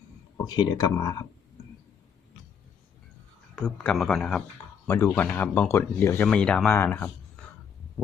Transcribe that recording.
โอเค เดี๋ยวกลับมาครับ ปึ๊บกลับมาก่อนนะครับ มาดูก่อนนะครับ บางคนเดี๋ยวจะมีดราม่านะครับ